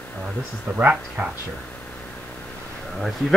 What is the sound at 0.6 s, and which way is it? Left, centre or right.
Speech, right.